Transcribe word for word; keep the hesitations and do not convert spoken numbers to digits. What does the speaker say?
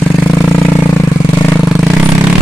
(no speech)